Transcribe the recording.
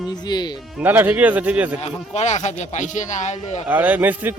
নিজে। না না, ঠিকই আছে, ঠিকই আছে। এখন করা খাবে, পয়সা না হলে। আরে মিস্ত্রি।